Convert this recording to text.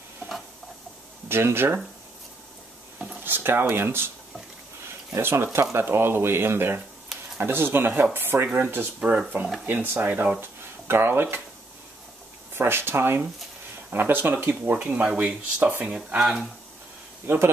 Ginger, scallions. I just want to tuck that all the way in there. And this is going to help fragrance this bird from inside out. Garlic, fresh thyme, and I'm just going to keep working my way, stuffing it. And you're going to put